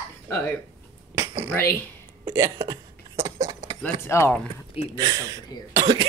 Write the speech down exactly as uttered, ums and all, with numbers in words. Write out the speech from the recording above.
Alright. Ready? Yeah. Let's um eat this over here. Okay.